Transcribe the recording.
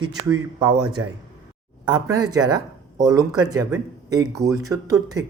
কিছুই পাওয়া যায়। আপনারা যারা অলংকার যাবেন, এই গোলচত্বর থেকে।